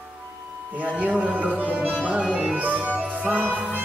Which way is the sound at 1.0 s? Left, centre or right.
Right.